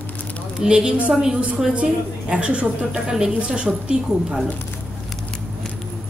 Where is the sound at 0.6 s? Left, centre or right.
Centre.